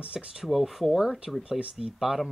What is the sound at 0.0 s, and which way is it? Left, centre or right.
Speech, right.